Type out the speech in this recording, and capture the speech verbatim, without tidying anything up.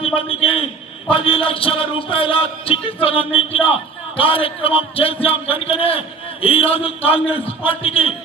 మందికి పది లక్షల రూపాయల చికిత్సను అందించిన కార్యక్రమం చేశాం. కనుకనే ఈ రోజు కాంగ్రెస్ పార్టీకి.